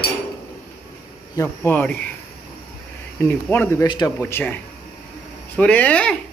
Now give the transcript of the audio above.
எப்பாடி இன்னைக்கு போனது வேஸ்ட்டாக போச்சேன். சூரே.